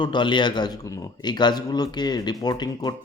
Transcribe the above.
Dahlia গাছগুলো, এই গাছগুলোকে রিপোর্টিং করতে।